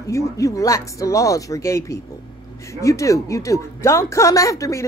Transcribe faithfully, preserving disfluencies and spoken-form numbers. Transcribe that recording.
You, you lax the laws for gay people. You do, you do. Don't come after me.